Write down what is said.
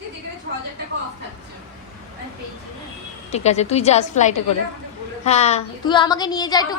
যেখানে 6000 টাকা অফ থাকছে। আমি পেয়েছি, হ্যাঁ। ঠিক আছে, তুই যাস ফ্লাইটে করে। হ্যাঁ, তুই আমাকে নিয়ে যা একটু।